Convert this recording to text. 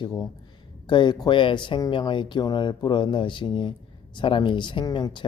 그의 코에 생명의 기운을 불어넣으시니 사람이 생명체.